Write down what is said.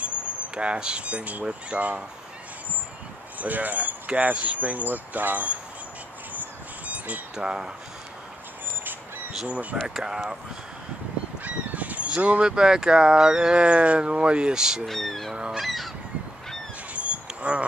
Gas is being whipped off. Look at that. Gas is being whipped off. Whipped off. Zoom it back out. Zoom it back out, and what do you see, you know?